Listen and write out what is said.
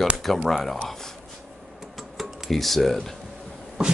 Gonna come right off, he said.